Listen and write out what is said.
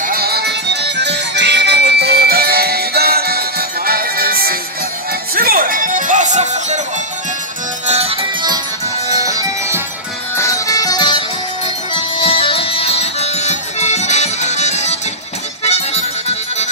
E por toda a vida nunca mais nos separar. Segura! Ó, sanfoneiro, bom.